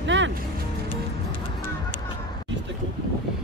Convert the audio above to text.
นั่น